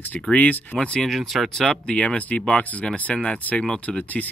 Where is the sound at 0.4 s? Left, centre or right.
Left.